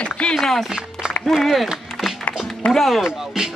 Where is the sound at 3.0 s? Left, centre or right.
Centre.